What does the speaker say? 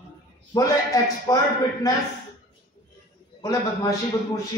बोले expert witness, बोले बदमाशी बदमाशी।